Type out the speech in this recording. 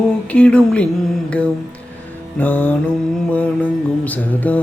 போக்கிடும் லிங்கம் நானும் வணங்கும் சதா.